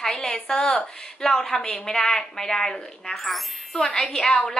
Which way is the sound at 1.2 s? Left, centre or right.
Centre.